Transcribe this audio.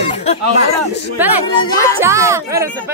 Ahora. Espera, escucha. Espérense.